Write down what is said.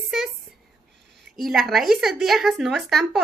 Y las raíces viejas no están